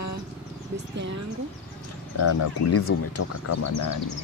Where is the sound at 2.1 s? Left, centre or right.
Left.